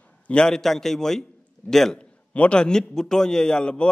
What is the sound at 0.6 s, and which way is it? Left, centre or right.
A man's voice, centre.